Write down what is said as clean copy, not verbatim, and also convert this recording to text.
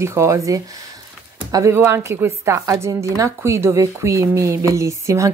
Di cose. Avevo anche questa agendina qui, dove qui mi, bellissima.